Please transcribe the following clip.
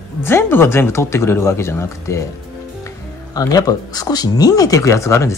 全部が全部取ってくれるわけじゃなくて、やっぱ少し逃げていくやつがあるんです。